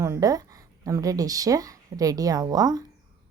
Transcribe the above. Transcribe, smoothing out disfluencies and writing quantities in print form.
കൊണ്ട് നമ്മുടെ dish ready ആവുക.